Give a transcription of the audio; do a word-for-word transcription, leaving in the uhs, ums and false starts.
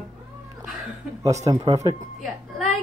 Less than perfect? Yeah, like.